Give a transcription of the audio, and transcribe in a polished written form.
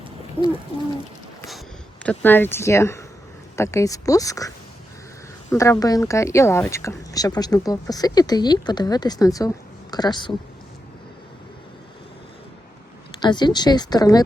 Тут навіть є такий спуск, драбинка і лавочка, щоб можна було посидіти і подивитись на цю красу. А з іншої сторони.